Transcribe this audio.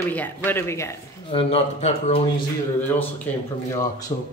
Do we get? What do we get? And not the pepperonis either. They also came from the OXXO.